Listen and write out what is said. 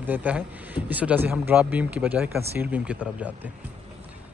देता है। इस वजह से हम ड्रॉप बीम की बजाय कंसील्ड बीम की तरफ जाते हैं।